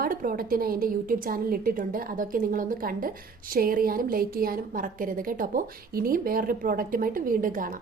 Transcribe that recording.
പ്രോഡക്റ്റിനെ എന്റെ യൂട്യൂബ് ചാനലിൽ ഇട്ടിട്ടുണ്ട്. അതൊക്കെ നിങ്ങളൊന്ന് കണ്ട് ഷെയർ ചെയ്യാനും ലൈക്ക് ചെയ്യാനും മറക്കരുത് കേട്ടോ. അപ്പോൾ ഇനിയും വേറൊരു പ്രോഡക്റ്റുമായിട്ട് വീണ്ടും കാണാം.